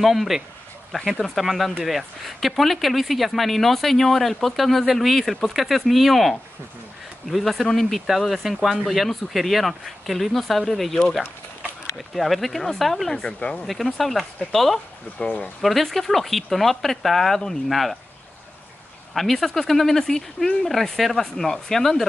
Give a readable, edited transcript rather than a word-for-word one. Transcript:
Nombre. La gente nos está mandando ideas. Que ponle que Luis y Yasmani. No, señora, el podcast no es de Luis, el podcast es mío. Luis va a ser un invitado de vez en cuando. Ya nos sugirieron que Luis nos abre de yoga. A ver, ¿de qué nos hablas? Encantado. ¿De qué nos hablas? ¿De todo? De todo. Pero es que flojito, no apretado ni nada. A mí esas cosas que andan bien así, reservas, no. Si andan de